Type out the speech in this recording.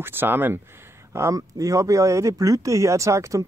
Samen. Ich habe ja eh die Blüte hergezeigt und